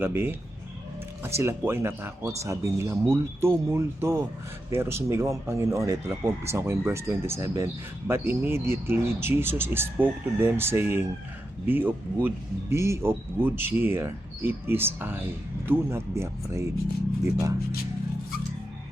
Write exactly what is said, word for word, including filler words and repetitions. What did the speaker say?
Gabi. At sila po ay natakot, sabi nila, "Multo, multo." Pero sumigaw ang Panginoon. Ito na po, umpisa ko yung verse twenty-seven. But immediately Jesus spoke to them saying, Be of good, be of good cheer. It is I. Do not be afraid." Di ba?